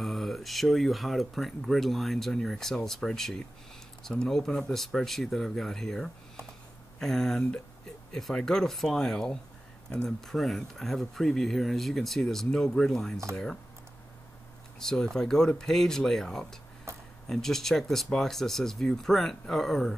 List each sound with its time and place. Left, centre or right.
0.0 s speech: centre
14.8 s speech: centre
16.9 s a sound: right
17.3 s speech: centre